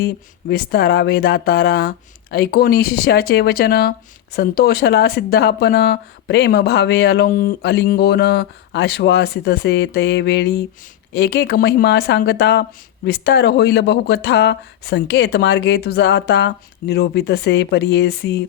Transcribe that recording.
विस्तारावे दातारा. ऐकोनी शिष्याचे वचन, संतोषला सिद्धापन, प्रेमभावे अलिंगोन आश्वासितसे ते वेळी. एक एक महिमा सांगता, विस्तार होईल बहुकथा, संकेत मार्गे तुझ आता निरोपितसे परियेसी.